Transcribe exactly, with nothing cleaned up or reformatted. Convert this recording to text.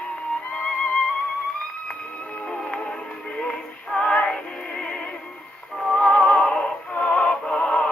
Moonbeam shining soft above.